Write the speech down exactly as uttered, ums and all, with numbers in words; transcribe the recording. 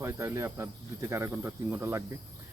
হয় তাহলে আপনার দুই থেকে আড়াই ঘন্টা তিন ঘন্টা লাগবে।